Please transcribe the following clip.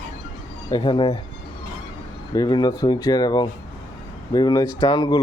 এখানে বিভিন্ন swing chair এবং বিভিন্ন স্ট্যান্ডগুলো।